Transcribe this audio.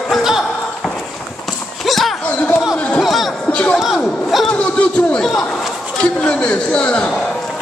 Oh, you got him in the corner. What you gonna do? What you gonna do to him? Keep him in there. Slide out.